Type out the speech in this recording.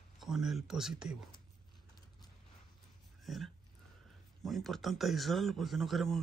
con el positivo. Mira. Muy importante aislarlo porque no queremos.